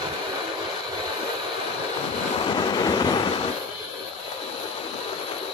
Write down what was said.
(no speech)